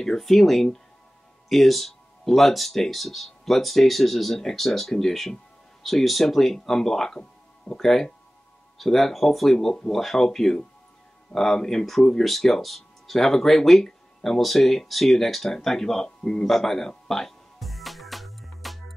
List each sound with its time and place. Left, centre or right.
0.0 s speech: centre
7.2 s music: centre
7.8 s speech: centre
13.8 s a sound: centre